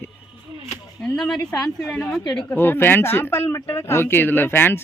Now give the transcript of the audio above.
எந்த மாதிரி ஃபேன்சி வேணுமோ கிடைக்கும். ஓ, fancy. Sample மட்டுமே. ஓகே, இதில் ஃபேன்சி.